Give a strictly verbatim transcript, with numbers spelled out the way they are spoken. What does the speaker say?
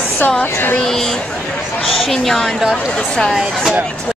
Softly chignoned off to the side. Yeah.